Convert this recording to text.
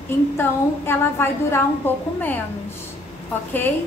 Então, ela vai durar um pouco menos, ok?